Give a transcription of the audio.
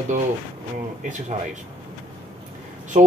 The SSRIs. So